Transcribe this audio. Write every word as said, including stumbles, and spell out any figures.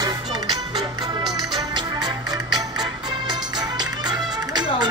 Nó lầu.